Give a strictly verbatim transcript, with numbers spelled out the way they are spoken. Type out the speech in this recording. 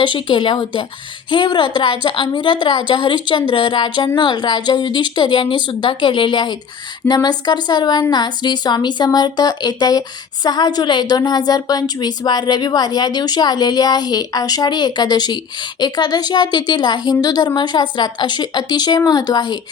केल्या होत्या. हे व्रत राजा अमिरथ, राजा हरिश्चंद्र, राजा नल, राजा युधिष्ठिर यांनी सुद्धा केलेले आहेत. नमस्कार सर्वांना, श्री स्वामी समर्थ. येत्या सहा जुलै दोन हजार पंचवीस वार रविवार या दिवशी आलेली आहे आषाढी एकादशी. एकादशी या तिथीला हिंदू धर्मशास्त्रात अशी अतिशय महत्त्व आहे.